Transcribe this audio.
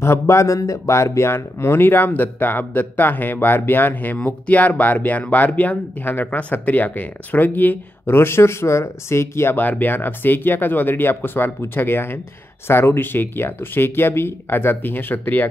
भब्बानंद बारबियान, मोनीराम दत्ता, अब दत्ता हैं, बारबियान हैं, मुख्तियार बारबियान, बारबियान ध्यान रखना सत्रिया के हैं। स्वर्गीय रोशेश्वर सेकिया बारबियान, अब सेकिया का जो ऑलरेडी आपको सवाल पूछा गया है, सारोडी सेकिया, तो सेकिया भी आ जाती हैं क्षत्रिया।